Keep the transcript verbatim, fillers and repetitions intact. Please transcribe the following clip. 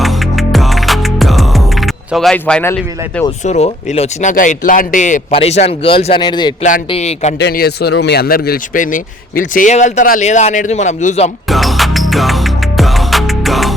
So guys, finally వీళ్ళైతే వస్తారు. వీళ్ళు వచ్చినాక ఎట్లాంటి పరేషాన్ గర్ల్స్ అనేది, ఎట్లాంటి కంటెంట్ చేస్తున్నారు మీ అందరికి తెలిసిపోయింది. వీళ్ళు చేయగలుగుతారా లేదా అనేది మనం చూద్దాం. Go, go, go, go.